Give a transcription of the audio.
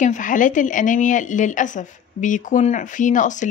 لكن في حالات الأنيميا للأسف بيكون في نقص.